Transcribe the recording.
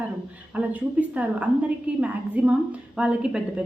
అలా చూపిస్తారు. అందరికీ మ్యాక్సిమం వాళ్ళకి పెద్ద పెద్ద.